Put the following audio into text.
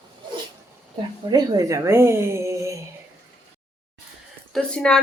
তারপরে হয়ে যাবে। তো স্নান।